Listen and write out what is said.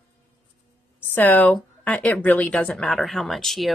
So it really doesn't matter how much you